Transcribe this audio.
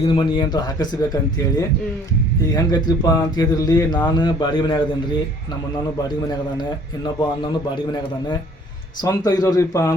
ಮನೆ ಏನ್ರ ಹಾಕಿಸ್ಬೇಕಂತೇಳಿ. ಈಗ ಹೆಂಗೈತ್ರಿಪ್ಪ ಅಂತ ಹೇಳಿದ್ರಲ್ಲಿ, ನಾನು ಬಾಡಿಗೆ ಮನ್ಯಾಗ ಅದೇನಿ ರೀ, ನಮ್ಮ ಅಣ್ಣನು ಬಾಡಿಗೆ ಮನ್ಯಾಗ ಅದಾನೆ, ಇನ್ನೊಬ್ಬ ಅಣ್ಣನು ಬಾಡಿಗೆ ಮನ್ಯಾಗ ಅದಾನೆ. ಸ್ವಂತ ಇರೋರಿಪ್ಪ.